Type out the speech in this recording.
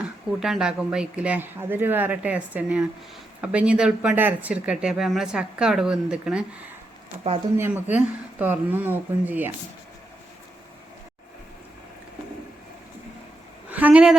കൂട്ടാൻ ഉണ്ടാക്കുമ്പോൾ അയിക്കില്ലേ, അതൊരു വേറെ ടേസ്റ്റ് തന്നെയാണ്. അപ്പോൾ ഇനി ഇത് എളുപ്പമുണ്ട് അരച്ചെടുക്കട്ടെ. അപ്പോൾ നമ്മളെ ചക്ക അവിടെ വെന്തിക്കണ്. അപ്പോൾ അതൊന്ന് നമുക്ക് തുറന്ന് നോക്കുകയും ചെയ്യാം. അങ്ങനെ.